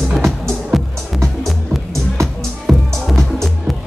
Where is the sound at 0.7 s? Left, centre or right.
Centre.